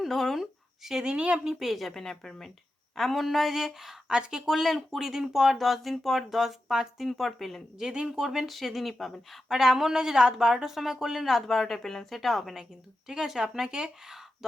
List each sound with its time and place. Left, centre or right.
0.0 s speech: centre
1.1 s a woman's voice: right
1.5 s speech: centre
1.9 s a woman's voice: centre
7.8 s speech: centre
9.5 s speech: centre
13.1 s speech: centre